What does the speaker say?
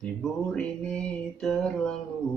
Libur ini terlalu.